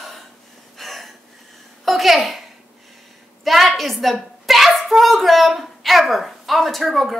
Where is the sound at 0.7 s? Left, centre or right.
Centre.